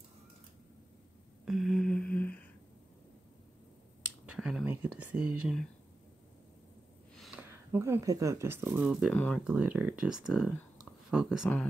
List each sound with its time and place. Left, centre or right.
1.4 s humming: centre
4.3 s a sound: centre
5.1 s speech: centre
7.2 s speech: centre